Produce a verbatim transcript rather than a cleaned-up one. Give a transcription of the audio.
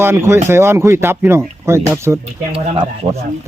อ่อนคุยใส่อ่อนคุยตับพี่น้องคุยตับสด ตับสด